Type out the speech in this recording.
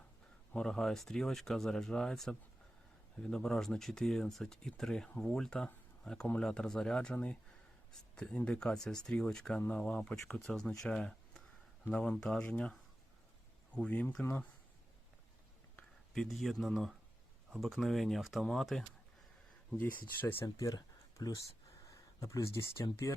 Моргає стрілочка, заряджається. Відображено 14,3 вольта. Акумулятор заряджений. Індикація стрілочка на лампочку, це означає навантаження. Увімкнено. Під'єднано обикновенні автомати 10,6 ампер плюс на плюс 10 ампер.